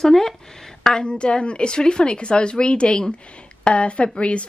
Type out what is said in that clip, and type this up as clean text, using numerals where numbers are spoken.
On it. And it's really funny because I was reading February's